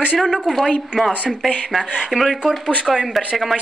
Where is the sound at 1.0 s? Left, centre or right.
Centre.